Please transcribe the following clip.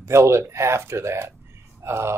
Build it after that.